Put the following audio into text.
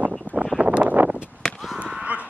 Gut.